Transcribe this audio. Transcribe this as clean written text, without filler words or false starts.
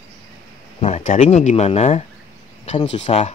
Nah, carinya gimana? Kan susah.